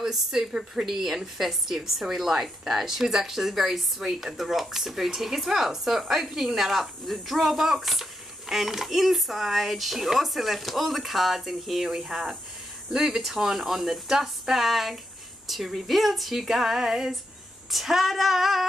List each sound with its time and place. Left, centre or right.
0.0 s a woman's voice: centre